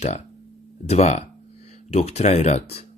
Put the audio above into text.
2. Dok traje rat.